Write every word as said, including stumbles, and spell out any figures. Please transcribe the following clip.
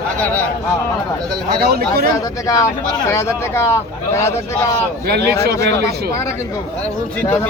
চার হাজার টাকা, চার হাজার টাকা, চার হাজার টাকা। বিয়াল্লিশশো, বিয়াল্লিশশো। কিন্তু।